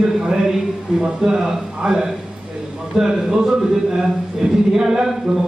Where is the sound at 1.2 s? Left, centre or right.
Right.